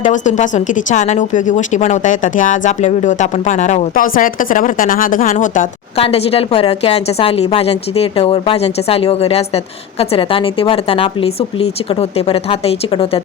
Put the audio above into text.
त्या वस्तूंपासून किती छान आणि उपयोगी गोष्टी बनवता येतात हे आज आपल्या व्हिडिओत आपण पाहणार आहोत. पावसाळ्यात कचरा भरताना हात घाण होतात. कांद्याची टलफर, केळांच्या साली, भाज्यांची देठं, भाज्यांच्या साली वगैरे असतात कचऱ्यात आणि ते भरताना आपली सुपली चिकट होते, परत हातही चिकट होतात.